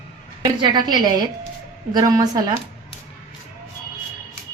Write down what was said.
मिरच्या टाकलेल्या आहेत, गरम मसाला.